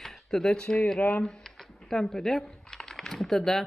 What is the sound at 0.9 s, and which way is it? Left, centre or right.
Speech, left.